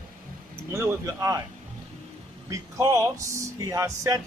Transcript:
Only with your eye. Because he has set